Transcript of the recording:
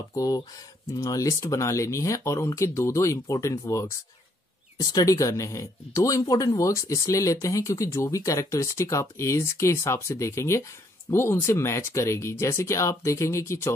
आपको लिस्ट बना लेनी है और उनके दो दो important works study करने हैं। दो इंपॉर्टेंट वर्क्स इसलिए लेते हैं क्योंकि जो भी कैरेक्टरिस्टिक आप एज के हिसाब से देखेंगे वो उनसे मैच करेगी। जैसे कि आप देखेंगे कि